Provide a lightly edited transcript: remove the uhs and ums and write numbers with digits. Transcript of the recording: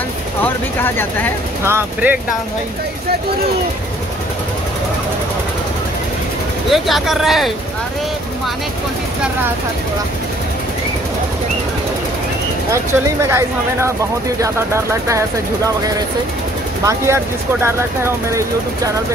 और भी कहा जाता है। हाँ, ब्रेक डांस भाई। ये क्या कर रहे हैं? अरे घुमाने की कोशिश कर रहा था थोड़ा। एक्चुअली में गाइस हमें ना बहुत ही ज़्यादा डर लगता है ऐसे झूला वगैरह से। बाकी यार जिसको डर लगता है वो मेरे यूट्यूब चैनल पे।